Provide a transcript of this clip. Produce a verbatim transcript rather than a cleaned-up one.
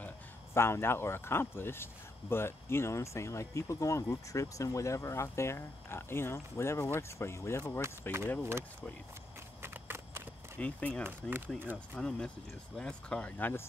Found out or accomplished. But, you know what I'm saying? Like, people go on group trips and whatever out there. Uh, you know, whatever works for you. Whatever works for you. Whatever works for you. Anything else? Anything else? Final messages. Last card. Not a